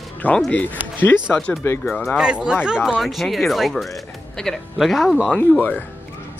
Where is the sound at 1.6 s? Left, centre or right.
Left.